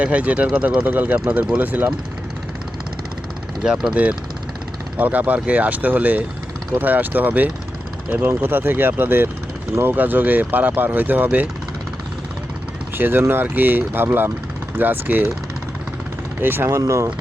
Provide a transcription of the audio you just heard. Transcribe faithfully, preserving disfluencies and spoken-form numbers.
দেখাই যেটার কথা গতকালকে আপনাদের বলেছিলাম যে আপনাদের অলকা পার্কে আসতে হলে কোথায় আসতে হবে এবং কোথা থেকে আপনাদের নৌকা যোগে পারাপার হইতে হবে। সেজন্য আর কি ভাবলাম যে আজকে এই সামান্য।